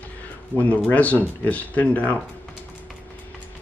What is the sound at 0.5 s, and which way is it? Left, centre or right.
Speech, left.